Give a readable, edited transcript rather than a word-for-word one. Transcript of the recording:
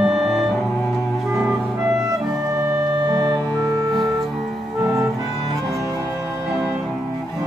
(no speech)